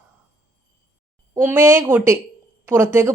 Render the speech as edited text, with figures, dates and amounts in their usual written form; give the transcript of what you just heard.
ഉമ്മയെയും കൂട്ടി പുറത്തേക്ക്.